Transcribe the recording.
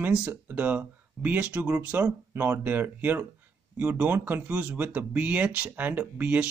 Means the BH2 groups are not there. Here you don't confuse with the BH and BH.